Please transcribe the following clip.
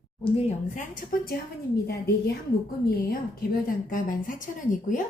오늘 영상 첫 번째 화분입니다. 4개 한 묶음이에요. 개별 단가 14,000원이고요.